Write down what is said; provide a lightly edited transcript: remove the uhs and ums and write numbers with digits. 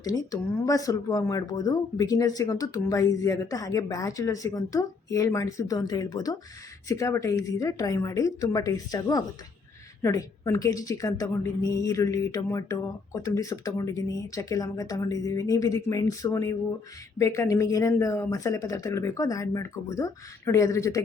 ತುಂಬ ಸುಲಭವಾಗಿ ಮಾಡ್ಬೋದು. ಬಿಗಿನರ್ಸಿಗಂತೂ ತುಂಬ ಈಸಿ ಆಗುತ್ತೆ, ಹಾಗೆ ಬ್ಯಾಚುಲರ್ಸಿಗಂತೂ ಹೇಳಿ ಮಾಡಿಸಿದ್ದು ಅಂತ ಹೇಳ್ಬೋದು. ಸಿಕ್ಕಾಪಟ್ಟೆ ಈಸಿ ಇದೆ, ಟ್ರೈ ಮಾಡಿ, ತುಂಬ ಟೇಸ್ಟಾಗೂ ಆಗುತ್ತೆ. ನೋಡಿ, 1 kg chicken ತೊಗೊಂಡಿದ್ದೀನಿ, ಈರುಳ್ಳಿ, ಟೊಮೊಟೊ, ಕೊತ್ತಂಬರಿ ಸೊಪ್ಪು ತೊಗೊಂಡಿದ್ದೀನಿ, ಚಕ್ಕೆ ಲವಂಗ ತೊಗೊಂಡಿದ್ದೀವಿ. ನೀವು ಇದಕ್ಕೆ ಮೆಣಸು, ನೀವು ಬೇಕಾ ನಿಮಗೆ ಏನೇನು ಮಸಾಲೆ ಪದಾರ್ಥಗಳು ಬೇಕೋ ಅದು ಆ್ಯಡ್ ಮಾಡ್ಕೋಬೋದು. ನೋಡಿ, ಅದ್ರ ಜೊತೆಗೆ.